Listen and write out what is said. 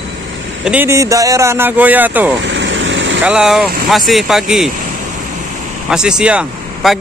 Jadi di daerah Nagoya tuh, kalau masih pagi, masih siang, pagi.